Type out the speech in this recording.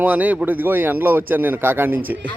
అని ఇప్పుడు ఇదిగో ఈ ఎండలో వచ్చాను నేను కాకాడ నుంచి.